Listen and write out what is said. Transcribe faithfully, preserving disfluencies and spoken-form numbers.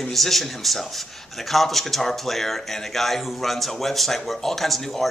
A musician himself, an accomplished guitar player, and a guy who runs a website where all kinds of new artists.